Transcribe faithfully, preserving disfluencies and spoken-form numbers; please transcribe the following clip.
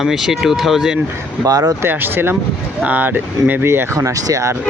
আমি সেই two thousand বারোতে আসছিলাম, আর মেবি এখন আসছি। আর।